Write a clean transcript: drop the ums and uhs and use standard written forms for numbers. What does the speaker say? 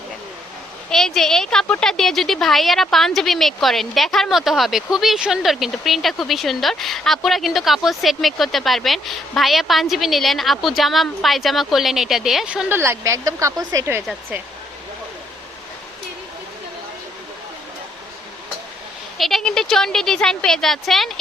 এই যে এই কাপড়টা দিয়ে যদি ভাইয়ারা পাঞ্জাবি মেক করেন, দেখার মতো হবে, খুবই সুন্দর কিন্তু প্রিন্টটা খুবই সুন্দর। আপুরা কিন্তু কাপড় সেট মেক করতে পারবেন। ভাইয়া পাঞ্জাবি নিলেন, আপু জামা পায়জামা করলেন, এটা দিয়ে সুন্দর লাগবে, একদম কাপড় সেট হয়ে যাচ্ছে। এটা কিন্তু চন্ডি ডিজাইন পেয়ে যাচ্ছেন।